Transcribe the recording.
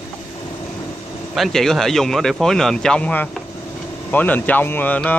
Mấy anh chị có thể dùng nó để phối nền trong ha. Phối nền trong nó.